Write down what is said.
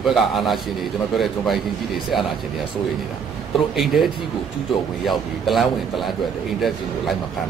ဘက်ကအာဏာရှင်တွေကျွန်တော်ပြောတဲ့ဂျွန်ပိုင်ရှင်ကြီးတွေစစ်အာဏာရှင်တွေကစိုးရိမ်နေတာသူတို့အိမ်ထဲအထိကိုကျူးကျော်ဝင်ရောက်ပြီးတလန်းဝင်တလန်းထွက်အိမ်တက်ရှင်ကိုလိုက်မဖမ်း။